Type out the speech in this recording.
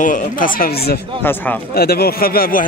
قاصحة بزاف. قاصحة. دابا واخا باع بواحد.